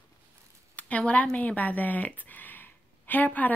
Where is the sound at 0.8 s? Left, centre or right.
Left.